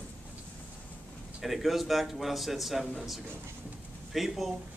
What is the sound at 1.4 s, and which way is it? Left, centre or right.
A man's voice, centre.